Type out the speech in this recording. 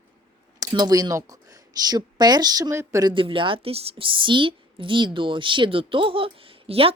новинок, щоб першими передивлятись всі відео ще до того, як.